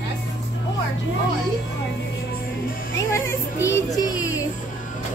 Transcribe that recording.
Or. I want a Stitchy.